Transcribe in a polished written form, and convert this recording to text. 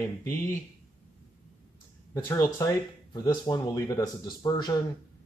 B. Material type, for this one, we'll leave it as a dispersion.